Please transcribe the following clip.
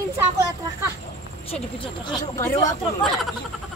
Sa ako atraka. Siya di pizza atraka. Kariwa atraka.